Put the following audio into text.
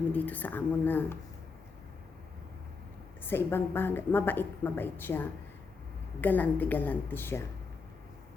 Dito sa amo na sa ibang bagay, mabait, mabait siya. Galante-galante siya.